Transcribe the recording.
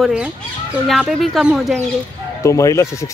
रहे हैं, तो यहाँ पे भी कम हो जाएंगे। तो महिला।